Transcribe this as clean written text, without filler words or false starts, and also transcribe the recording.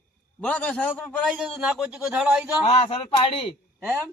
બોલો તો શરત પર આવી જજો, ના કોઈ કોઈ ધાડો આવી જાઓ. હા, શરત પાડી. એમ.